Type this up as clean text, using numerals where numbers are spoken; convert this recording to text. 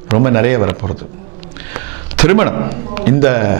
ரொம்ப நிறைய வரப்போகிறது. திருமணம் இந்த